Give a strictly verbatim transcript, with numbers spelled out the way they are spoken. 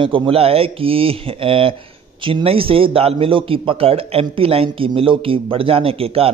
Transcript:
को मिला है कि चेन्नई से दाल मिलों की पकड़ एमपी लाइन की मिलों की बढ़ जाने के कारण।